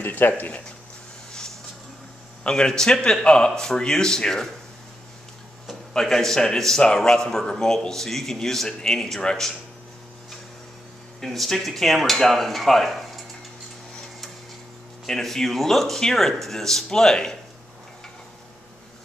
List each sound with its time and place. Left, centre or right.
0.0 s speech: left
2.4 s a man's voice: centre
5.9 s a man's voice: centre
11.1 s speech: centre
15.0 s a man's voice: centre